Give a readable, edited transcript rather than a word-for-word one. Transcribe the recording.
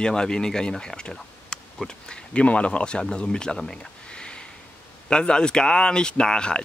Mal weniger, je nach Hersteller. Gut, gehen wir mal davon aus, wir haben da so mittlere Menge. Das ist alles gar nicht nachhaltig.